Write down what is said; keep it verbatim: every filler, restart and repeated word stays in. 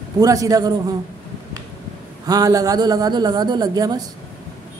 पूरा सीधा करो। हाँ हाँ लगा दो लगा दो लगा दो, लग गया बस।